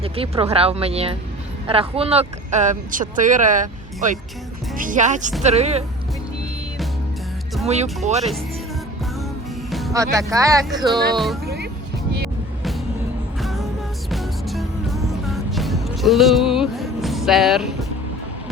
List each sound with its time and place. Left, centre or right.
0.0 s speech: centre
7.7 s speech: right
9.6 s music: centre
9.9 s speech: centre
10.7 s speech: centre
11.4 s music: right
13.4 s music: centre